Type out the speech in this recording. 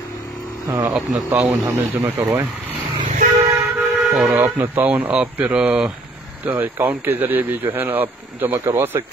अपना तआवुन हमें जमा करवाएं और अपना तआवुन आप फिर अकाउंट के ज़रिए भी जो है ना आप जमा करवा सकते।